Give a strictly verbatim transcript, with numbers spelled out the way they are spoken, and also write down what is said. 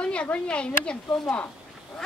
过年过年，你们多嘛。